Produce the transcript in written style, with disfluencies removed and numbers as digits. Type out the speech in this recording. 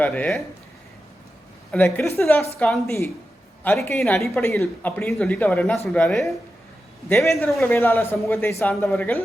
அந்த கிறிஸ்துதாஸ் காந்தி அறிக்கையின் அடிப்படையில் அப்படின்னு சொல்லிட்டு அவர் என்ன சொல்கிறாரு, தேவேந்திரகுல வேளாளர் சமூகத்தை சார்ந்தவர்கள்